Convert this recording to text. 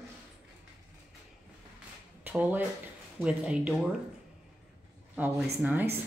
Toilet with a door, always nice.